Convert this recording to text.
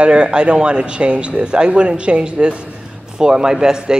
I don't want to change this. I wouldn't change this for my best day.